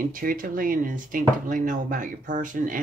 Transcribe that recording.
Intuitively and instinctively know about your person.